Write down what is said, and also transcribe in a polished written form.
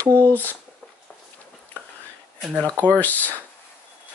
Tools. And then of course,